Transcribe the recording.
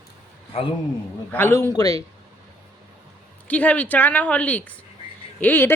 হালুম। হালুম করে। কি খাবি, চা না হরলিক্স? এই এটা।